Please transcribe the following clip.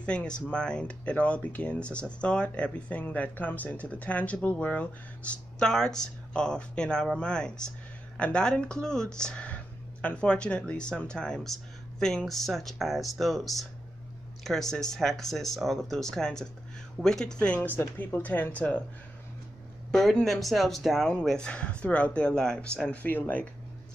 Everything is mind. It all begins as a thought. Everything that comes into the tangible world starts off in our minds. And that includes, unfortunately, sometimes things such as those curses, hexes, all of those kinds of wicked things that people tend to burden themselves down with throughout their lives and feel like